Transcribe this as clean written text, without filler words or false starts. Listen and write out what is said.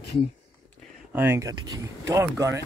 Key. I ain't got the key. Doggone it.